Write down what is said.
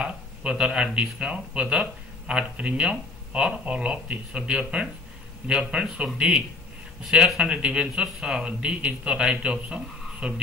Whether at discount, whether at premium, or all of these. So dear friends, so D, shares and debentures, D is the right option. So D.